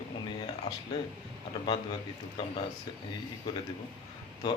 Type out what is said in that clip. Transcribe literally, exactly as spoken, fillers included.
উনি আসলে আর বাদ বাকিটুকু আমরা ই করে দেব। তো।